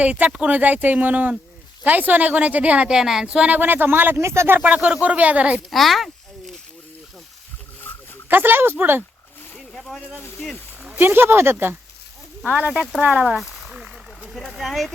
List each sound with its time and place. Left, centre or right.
0.0 s a woman's voice: centre
4.6 s speech: centre
5.7 s a sound: centre
8.3 s a woman's voice: right
9.6 s boat: centre
10.2 s speech: left
10.9 s a woman's voice: right
13.2 s a sound: centre
14.2 s speech: centre